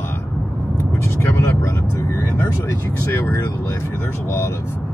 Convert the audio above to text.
Which is coming up right up through here. And there's, as you can see over here to the left here, there's a lot of